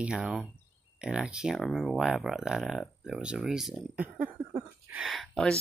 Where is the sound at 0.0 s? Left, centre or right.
Centre.